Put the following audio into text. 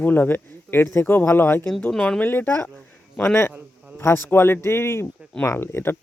ভুল হবে, এর থেকেও ভালো হয়, কিন্তু নর্মালি এটা মানে ফার্স্ট কোয়ালিটিরই মাল এটা।